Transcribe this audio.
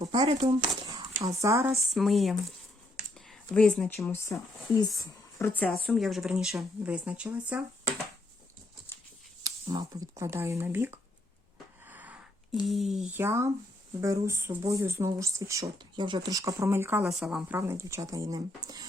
Попереду. А зараз ми визначимося із процесом. Я вже верніше визначилася. Мапу відкладаю на бік. І я беру з собою знову ж світшот. Я вже трошки промелькалася вам, правда, дівчата, і ним.